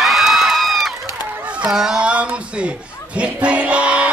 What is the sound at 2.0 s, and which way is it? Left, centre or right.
Speech, centre.